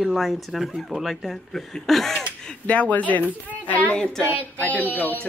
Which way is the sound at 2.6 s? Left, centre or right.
Left.